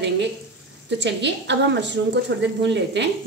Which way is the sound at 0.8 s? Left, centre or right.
Right.